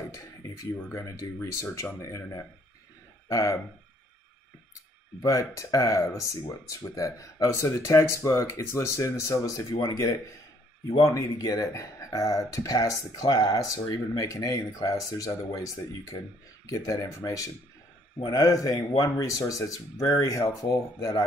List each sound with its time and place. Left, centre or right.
0.9 s speech: left
3.3 s speech: left
5.2 s speech: left